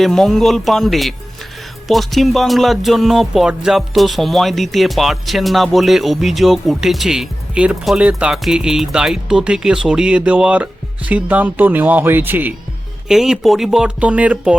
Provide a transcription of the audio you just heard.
মঙ্গল পাণ্ডে পশ্চিমবাংলার জন্য পর্যাপ্ত সময় দিতে পারছেন না বলে অভিযোগ উঠেছে। এর ফলে তাকে এই দায়িত্ব থেকে সরিয়ে দেওয়ার সিদ্ধান্ত নেওয়া হয়েছে। এই পরিবর্তনের পর।